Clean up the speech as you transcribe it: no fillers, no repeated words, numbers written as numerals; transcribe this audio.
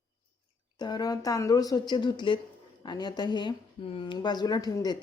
तर तांदूळ स्वच्छ धुतलेत आणि आता हे बाजूला ठेवून देते.